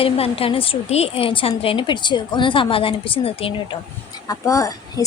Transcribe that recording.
പറഞ്ഞിട്ടാണ് ശ്രുതി ചന്ദ്രനെ പിടിച്ച് ഒന്ന് സമാധാനിപ്പിച്ച് നിർത്തിയത് കേട്ടോ. അപ്പോൾ.